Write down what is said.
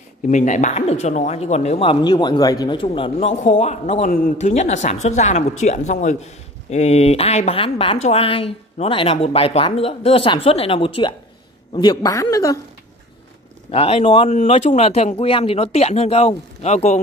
Thì mình lại bán được cho nó. Chứ còn nếu mà như mọi người thì nói chung là nó cũng khó. Nó còn thứ nhất là sản xuất ra là một chuyện, xong rồi ai bán, bán cho ai, nó lại là một bài toán nữa. Tức là sản xuất lại là một chuyện, việc bán nữa cơ. Đấy, nó nói chung là thằng QM thì nó tiện hơn các ông.